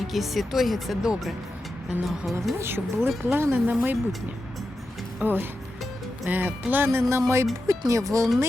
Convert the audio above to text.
Якісь итоги, це добре. Але головне, щоб були плани на майбутнє. Ой, плани на майбутнє, вони.